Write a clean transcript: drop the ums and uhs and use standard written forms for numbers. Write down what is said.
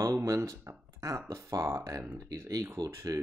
Moment at the far end is equal to